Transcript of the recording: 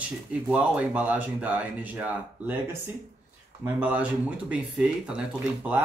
Igual à embalagem da NGA Legacy, uma embalagem muito bem feita, né? Toda em plástico.